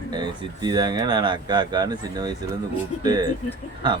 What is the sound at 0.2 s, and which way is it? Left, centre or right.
Speech, centre.